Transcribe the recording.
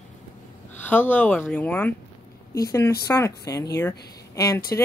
Hello everyone, Ethan the Sonic Fan here, and today